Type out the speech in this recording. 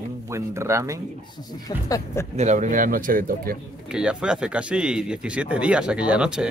Un buen ramen de la primera noche de Tokio, que ya fue hace casi 17 días aquella noche.